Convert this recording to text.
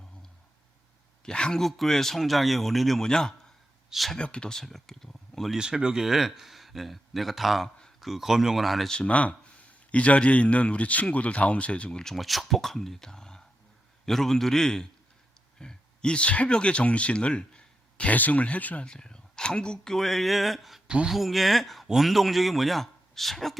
한국교회 성장의 원인이 뭐냐? 새벽기도, 새벽기도. 오늘 이 새벽에 내가 다 그 거명은 안 했지만 이 자리에 있는 우리 친구들, 다음 세대 친구들 정말 축복합니다. 여러분들이 이 새벽의 정신을 계승을 해줘야 돼요. 한국교회의 부흥의 원동력이 뭐냐? 새벽.